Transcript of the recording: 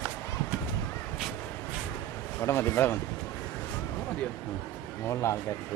ഇവിടെ മതി, ഇവിടെ മതി. മതിയോ? മുകളിലെ ആൾക്കാർ.